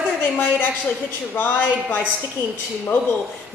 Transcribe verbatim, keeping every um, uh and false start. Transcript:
They might actually hitch a ride by sticking to mobile.